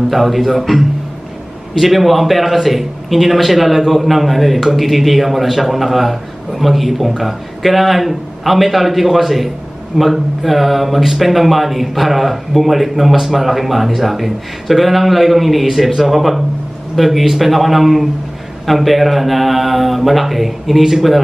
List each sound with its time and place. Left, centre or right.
0.1 s speech: centre